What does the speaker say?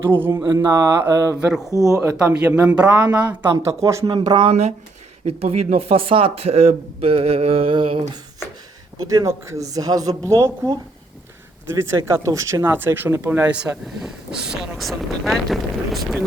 Другому на верху там є мембрана, там також мембрани. Відповідно, фасад, будинок з газоблоку. Дивіться, яка товщина, це, якщо не помиляюся, 40 см, плюс.